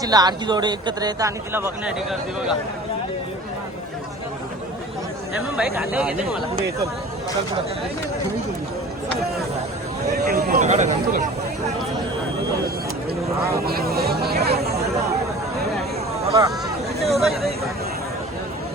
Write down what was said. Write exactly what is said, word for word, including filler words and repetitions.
लाडकी जोडी एकत्र येतं आणि तिला बघण्यासाठी गर्दी बघा. हेमंत भाई, खांद्यावर घेते का मला?